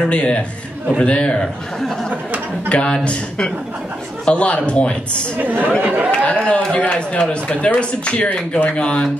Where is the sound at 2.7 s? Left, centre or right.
Left.